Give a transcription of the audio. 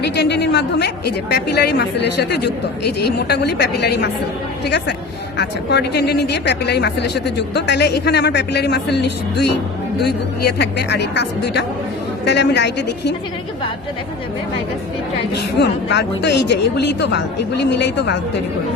টেন্ডিনের মাধ্যমে এই যে প্যাপিলারি মাসেলের সাথে যুক্ত, এই যে এই মোটাগুলি প্যাপিলারি মাসেল, ঠিক আছে? আচ্ছা, কর্ডি টেন্ডিনি দিয়ে প্যাপিলারি মাসেলের সাথে যুক্ত। তাহলে এখানে আমার প্যাপিলারি মাসেল দুই দুই ইয়ে থাকবে, আর এই কাজ দুইটা। তাহলে আমি রাইটে দেখি। আচ্ছা, এখানে কি ভালভটা দেখা যাবে? Bicuspid, tricuspid? শুন, ভালভ তো এই যে এগুলি তো ভালভ, এগুলি মিলেই তো ভালভ তৈরি করবে।